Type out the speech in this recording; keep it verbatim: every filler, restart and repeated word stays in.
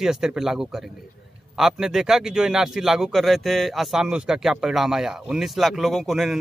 स्तर पर लागू करेंगे। आपने देखा कि जो N R C लागू कर रहे थे आसाम में, उसका क्या परिणाम आया। उन्नीस लाख लोगों को उन्होंने।